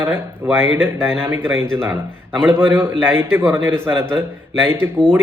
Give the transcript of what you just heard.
Wide dynamic range എന്നാണ്. നമ്മളിപ്പോൾ ഒരു ലൈറ്റ് കുറഞ്ഞൊരു സ്ഥലത്ത് ലൈറ്റ് കൂടിയ